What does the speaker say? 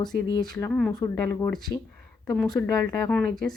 বসিয়ে দিয়েছিলাম, মুসুর ডাল করছি। তো মুসুর ডালটা এখন এই যে।